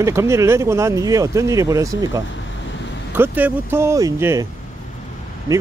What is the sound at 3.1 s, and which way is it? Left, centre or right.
Speech, centre.